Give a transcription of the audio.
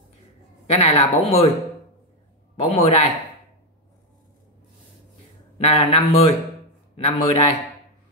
Cái này là 40, 40 đây. Này là 50, 50 đây.